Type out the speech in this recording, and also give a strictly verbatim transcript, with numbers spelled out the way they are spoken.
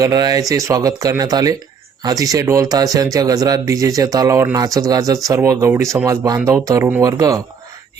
गणरायाचे स्वागत करण्यात आले. अतिशय ढोल ताशांच्या गजरात, डीजेच्या तालावर नाचत गाजत सर्व गवळी समाज बांधव, तरुण वर्ग.